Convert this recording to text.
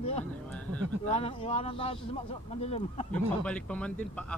Iwanan tayo sa madilim. Yung pabalik pa man din, pa.